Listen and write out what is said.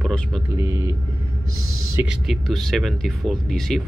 Approximately 60 to 70 volt DC.